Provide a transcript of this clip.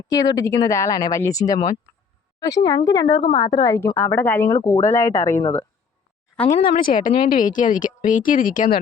ചെയ്തുകൊണ്ടിരിക്കുന്ന ഒരാളാണ് വല്യച്ഛന്റെ മോൻ. പക്ഷെ ഞങ്ങൾക്ക് രണ്ടുപേർക്കും മാത്രമായിരിക്കും അവിടെ കാര്യങ്ങൾ കൂടുതലായിട്ട് അറിയുന്നത്. അങ്ങനെ നമ്മൾ ചേട്ടന് വേണ്ടി വെയിറ്റ് ചെയ്തിരിക്കാൻ തുടങ്ങി.